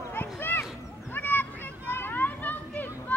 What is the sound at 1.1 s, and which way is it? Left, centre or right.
Children playing, left.